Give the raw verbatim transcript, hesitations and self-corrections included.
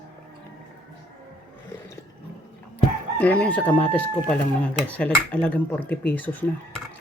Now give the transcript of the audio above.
Alam mo yun, sa kamatis ko pa lang mga guys, alagang forty pesos na.